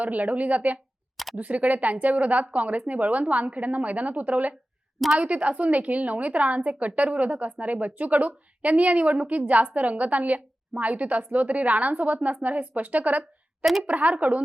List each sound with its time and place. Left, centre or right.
0.0 s a woman's voice: right
1.1 s camera: centre
1.4 s a woman's voice: right
4.9 s a woman's voice: centre
5.2 s a woman's voice: right